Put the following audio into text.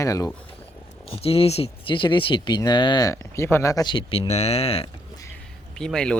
เหรอลูก จีเชอรี่ฉีดปีหน้า พี่พอลล่าก็ฉีดปีหน้า พี่ไมโล